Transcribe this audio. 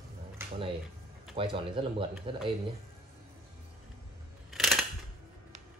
Đấy, con này quay tròn thì rất là mượt, rất là êm nhé.